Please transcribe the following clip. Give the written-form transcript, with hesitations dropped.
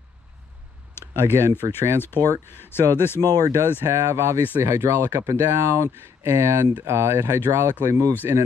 Again, for transport. So this mower does have obviously hydraulic up and down, and it hydraulically moves in and